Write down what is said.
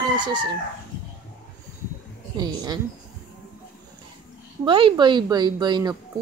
Princess eh. Ayan. Bye, bye, bye, bye na po.